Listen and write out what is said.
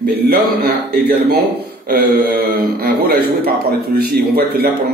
Mais l'homme a également un rôle à jouer par rapport à la technologie. Et on voit que là, pour le